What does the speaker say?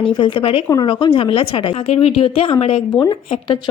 বানিয়ে ফেলতে পারে কোনো রকম ঝামেলা ছাড়াই। আগের ভিডিওতে আমার এক বোন একটা